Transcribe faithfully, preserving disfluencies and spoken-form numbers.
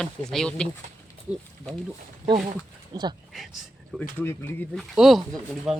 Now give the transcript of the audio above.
Sayote. Bang do. Oh, unsa? Ito yung ligid bay. Oh. Kalibang.